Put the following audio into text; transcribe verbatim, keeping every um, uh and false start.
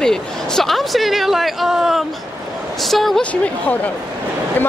it. So I'm sitting there like, um, sir, what you mean? Hold up. Am